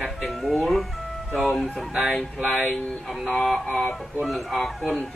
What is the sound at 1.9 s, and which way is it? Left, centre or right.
Music, centre.